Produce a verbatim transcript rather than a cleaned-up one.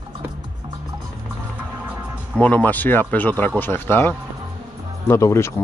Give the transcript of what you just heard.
Μονομασία Peugeot τριακόσια επτά. Να το βρίσκουμε.